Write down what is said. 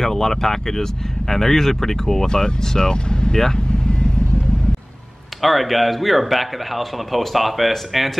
Have a lot of packages and they're usually pretty cool with it, so yeah. All right guys, we are back at the house from the post office, and